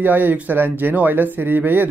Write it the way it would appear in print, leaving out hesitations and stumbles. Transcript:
A'ya yükselen Genoa ile Serie B'ye.